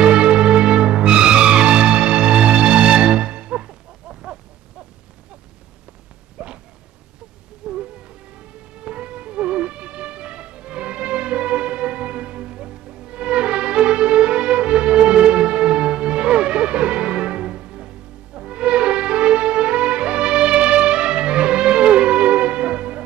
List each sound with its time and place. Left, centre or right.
0.0 s music: right
6.3 s a sound: right
7.6 s music: right